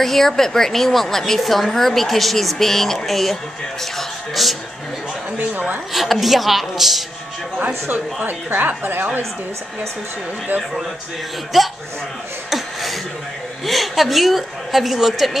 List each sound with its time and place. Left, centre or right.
0.0 s a woman's voice: centre
4.4 s a woman's voice: centre
5.5 s a woman's voice: right
5.9 s a woman's voice: centre
8.2 s a woman's voice: right
11.5 s a woman's voice: centre
12.4 s a sound: centre
13.7 s a woman's voice: centre